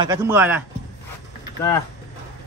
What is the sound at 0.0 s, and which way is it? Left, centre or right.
Speech, centre.